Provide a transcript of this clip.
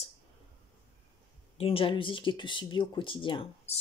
D'une jalousie que tu subis au quotidien.